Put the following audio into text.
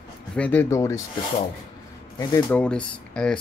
Vendedores, pessoal. Vendedores.